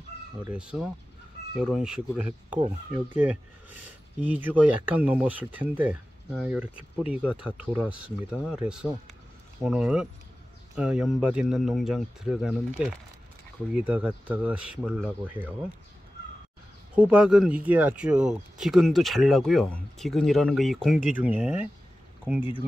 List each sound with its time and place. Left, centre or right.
0.5 s speech: centre
16.9 s speech: centre